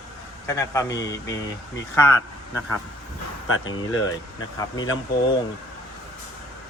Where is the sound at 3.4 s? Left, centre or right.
Left.